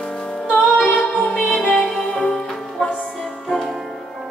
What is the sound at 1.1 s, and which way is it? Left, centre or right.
Music, left.